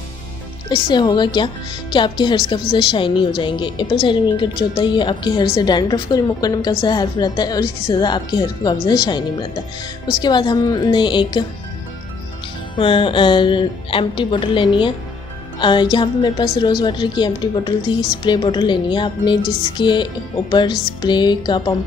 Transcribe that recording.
इससे होगा क्या कि आपके हेयर्स काफ़ी ज़्यादा शाइनी हो जाएंगे। Apple cider vinegar जो होता है ये आपके हेयर से डैंड्रफ को रिमूव करने में काफ़ी ज़्यादा हेल्प बनाता है और इसके साथ आपके हेयर को काफ़ी ज़्यादा शाइनी बनाता है। उसके बाद हमने एक एम्प्टी बोतल लेनी है। यहाँ पे मेरे पास रोज़ वाटर की एम्प्टी बोतल थी, स्प्रे बोतल लेनी है आपने, जिसके ऊपर स्प्रे का पंप।